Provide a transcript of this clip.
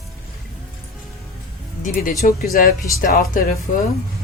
Dibi de çok güzel pişti, alt tarafı.